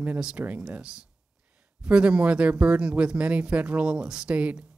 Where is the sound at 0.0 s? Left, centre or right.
Centre.